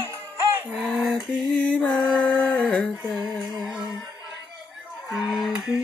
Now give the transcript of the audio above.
Happy birthday.